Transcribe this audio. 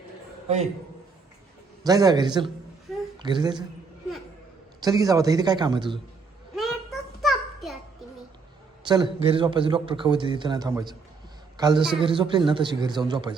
होय, जायचं घरी, चल घरी जायचं, चल की जाऊ आता. इथे काय काम आहे तुझं? चल घरी झोपायचं, डॉक्टर खवते, तिथं नाही थांबायचं. काल जसं घरी झोपलेलं ना तशी घरी जाऊन झोपायचं.